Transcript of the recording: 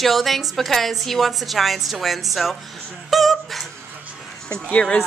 Joe thinks because he wants the Giants to win, so boop. And here is